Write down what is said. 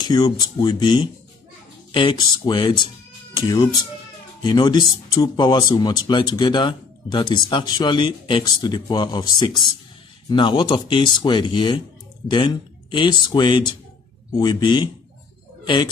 Cubed will be x squared cubed. You know, these two powers will multiply together. That is actually x to the power of 6. Now, what of a squared here? Then a squared will be x.